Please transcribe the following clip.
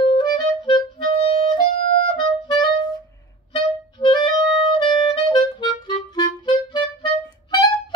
(no speech)